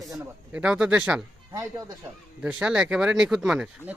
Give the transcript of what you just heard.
এটাও তো দেশাল। হ্যাঁ, এটাও দেশাল। দেশাল, একেবারে নিখুঁত মানের।